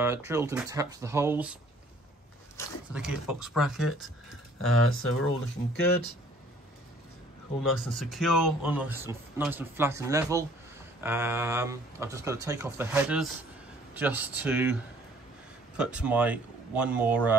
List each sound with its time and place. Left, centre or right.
0.0 s speech: centre
2.9 s speech: centre
4.6 s speech: left
7.6 s speech: centre